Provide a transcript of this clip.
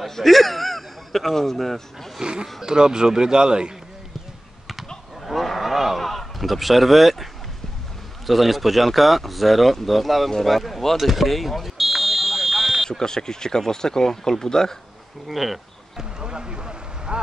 Oh no. Trop żubry dalej. Wow. Do przerwy. Co za niespodzianka. 0 do 0. What a game. Szukasz jakichś ciekawostek o Kolbudach? Nie.